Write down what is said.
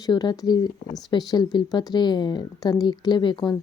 Shivaratri special ಬಿಲ್ಪತ್ರೆ ತಂದು ಇಕ್ಕಲೇಬೇಕು.